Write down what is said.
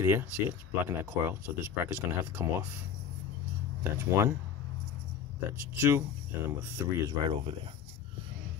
Here, see it? It's blocking that coil, so this bracket's gonna have to come off. That's one, that's two, and number three is right over there.